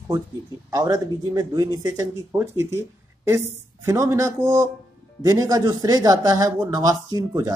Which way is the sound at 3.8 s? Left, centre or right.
Centre.